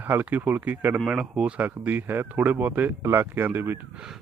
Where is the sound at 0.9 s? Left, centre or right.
Centre.